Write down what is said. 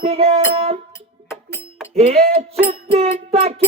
ಹೇ ಚಿತ್ತಿಟ್ಟ.